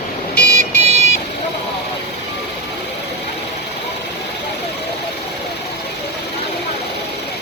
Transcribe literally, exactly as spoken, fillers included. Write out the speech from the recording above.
(no speech)